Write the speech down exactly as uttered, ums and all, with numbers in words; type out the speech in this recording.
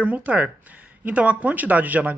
Permutar. Então, a quantidade de